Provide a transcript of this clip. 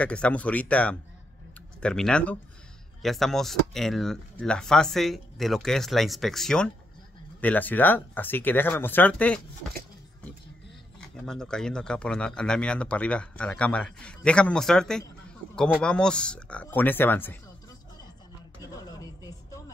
Que estamos ahorita terminando. Ya estamos en la fase de lo que es la inspección de la ciudad. Así que déjame mostrarte. Ya me ando cayendo acá por andar mirando para arriba a la cámara. Déjame mostrarte cómo vamos con este avance.